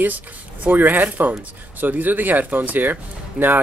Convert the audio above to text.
For your headphones. So these are the headphones here. Now